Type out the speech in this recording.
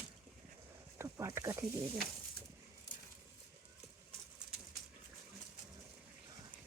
একটু পাটকাঠি দিয়ে দিই।